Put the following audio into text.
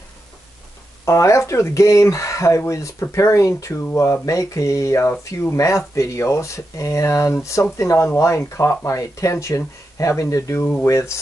After the game, I was preparing to make a few math videos, and something online caught my attention having to do with